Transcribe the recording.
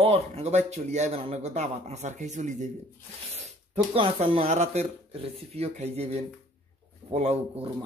আঙ্গ ভাই চলিয়ে যাবেন, আঙ্গ দাবাত আচার খাই চলি যাবেন। থোক আচার না, রাতের রেসিপিও খাই যাবেন, পোলাও কোরমা।